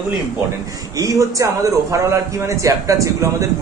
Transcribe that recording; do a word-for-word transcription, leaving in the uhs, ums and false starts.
Important. এই হচ্ছে আমাদের ওভারঅল আর কি মানে চ্যাপ্টার, যেগুলো আমাদের।